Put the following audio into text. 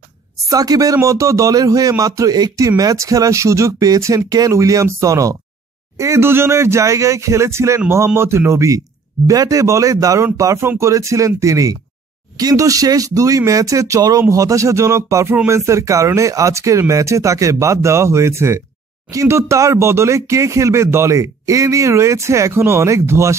সাকিবের মতো দলের হয়ে মাত্র একটি ম্যাচ খেলার সুযোগ পেয়েছেন কেন উইলিয়ামসনও। এই দুজনের জায়গায় খেলেছিলেন মোহাম্মদ নবী। ব্যাটে বলে দারুণ পারফর্ম করেছিলেন তিনি, কিন্তু শেষ দুই ম্যাচে চরম হতাশাজনক পারফরমেন্সের কারণে আজকের ম্যাচে তাকে বাদ দেওয়া হয়েছে। কিন্তু তার বদলে কে খেলবে দলে, এ নিয়ে রয়েছে এখনো অনেক ধোঁয়াশা।